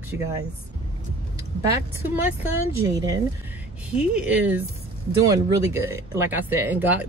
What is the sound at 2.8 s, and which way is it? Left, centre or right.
Speech, centre.